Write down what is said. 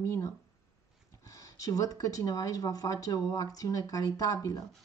Lumină. Și văd că cineva aici va face o acțiune caritabilă.